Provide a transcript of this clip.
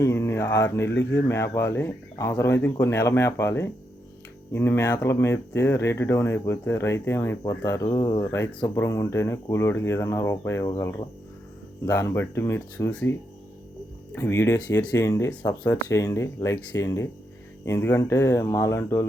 ఇన్ని 6 నెలలకి మేపాలి, అవసరమైతే ఇంకో నెల మేపాలి. ఇన్ని మేతలు మేపితే రేటు డౌన్ అయిపోతే రైతు ఏమైపోతారు? రైతు శుభ్రంగా ఉంటేనే కూలోడికి ఏదన్నా రూపాయి ఇవ్వగలరు. దాన్ని బట్టి మీరు చూసి వీడియో షేర్ చేయండి, సబ్స్క్రైబ్ చేయండి, లైక్ చేయండి. ఎందుకంటే మాలాంటి వాళ్ళు.